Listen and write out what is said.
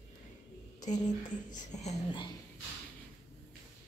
Utilities and.